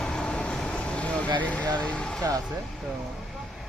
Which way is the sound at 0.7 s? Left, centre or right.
Left.